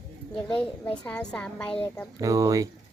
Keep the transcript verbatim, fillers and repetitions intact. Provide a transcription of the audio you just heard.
อยากได้ใบชาสามใบเลยกับ โดย